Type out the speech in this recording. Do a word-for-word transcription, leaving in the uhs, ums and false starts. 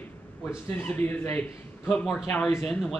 Which tends to be that they put more calories in than what